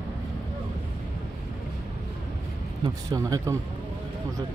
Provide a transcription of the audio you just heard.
Ну все, на этом уже.